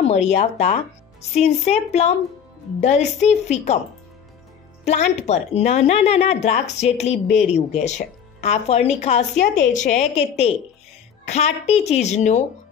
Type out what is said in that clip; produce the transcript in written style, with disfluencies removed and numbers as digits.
મળી આવતા સિન્સેપ્લમ ડલ્સિફિકમ પ્લાન્ટ પર નાના નાના દ્રાક્ષ જેટલી બેરી ઉગે છે. આ ફળની ખાસિયત એ છે કે તે ખાટી ચીજનો.